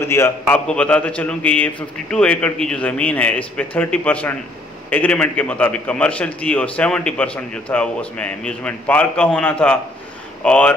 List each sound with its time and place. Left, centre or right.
0.0 s a man's voice: centre